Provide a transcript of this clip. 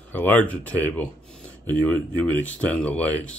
A larger table, and you would extend the legs.